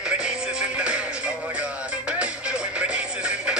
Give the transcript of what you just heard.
The East is in the house. Oh my God. When the East is in the